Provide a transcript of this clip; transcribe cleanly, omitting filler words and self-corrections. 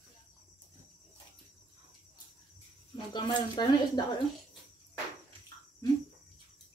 Magkamay lang tayo ng isda kayo.